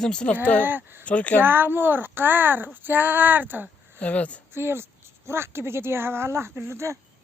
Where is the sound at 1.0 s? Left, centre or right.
Left.